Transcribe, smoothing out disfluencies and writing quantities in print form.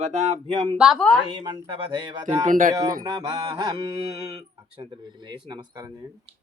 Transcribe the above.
దేవతాభ్యం బాబు శ్రీమంటప దేవతాభ్యోం నమః. అక్షంతలు వీటి మీద వేసి నమస్కారం చేయండి.